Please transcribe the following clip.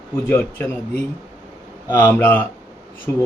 পূজা অর্চনা দিয়েই আমরা শুভ।